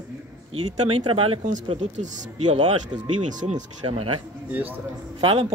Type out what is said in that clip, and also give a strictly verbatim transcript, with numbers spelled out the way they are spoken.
E também trabalha com os produtos biológicos, bioinsumos que chama, né? Isso. Fala um